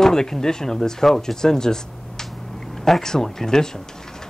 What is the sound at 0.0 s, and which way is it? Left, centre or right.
Speech, centre.